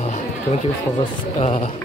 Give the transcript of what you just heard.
24